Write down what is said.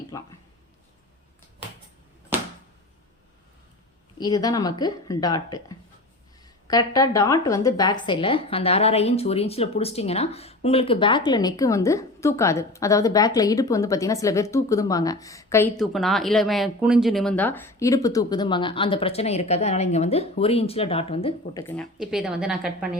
இதுதான் நமக்கு டாட்டு. கரெக்டாக டாட் வந்து பேக் சைடில் அந்த அரை அரை இன்ச் ஒரு இன்ச்சில் பிடிச்சிட்டிங்கன்னா உங்களுக்கு பேக்கில் நெக்கு வந்து தூக்காது. அதாவது பேக்கில் இடுப்பு வந்து பார்த்திங்கன்னா சில பேர் தூக்குதும்பாங்க, கை தூக்குனா இல்லை குனிஞ்சு நிமிந்தா இடுப்பு தூக்குதும்பாங்க. அந்த பிரச்சனை இருக்காது. அதனால் இங்கே வந்து 1 இன்ச்சில் டாட் வந்து போட்டுக்குங்க. இப்போ இதை வந்து நான் கட் பண்ணி.